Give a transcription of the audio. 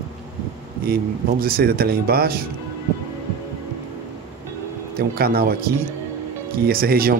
E vamos descer até lá embaixo. Tem um canal aqui, que essa região